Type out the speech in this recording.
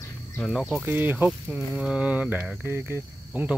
Nó có cái hốc để cái ống thông.